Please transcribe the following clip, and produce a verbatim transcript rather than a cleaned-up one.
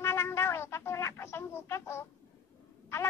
Na lang daw eh, kasi wala po siyang GCash eh. Hello.